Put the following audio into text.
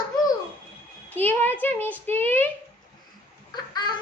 কি হয়েছে মিষ্টি?